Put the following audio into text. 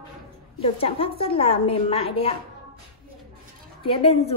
Được chạm khắc rất là mềm mại đấy ạ. Phía bên